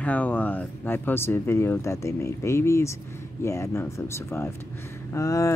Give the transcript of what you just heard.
How I posted a video that they made babies? Yeah, none of them survived.